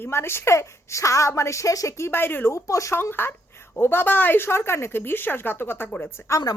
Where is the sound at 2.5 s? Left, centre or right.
Left.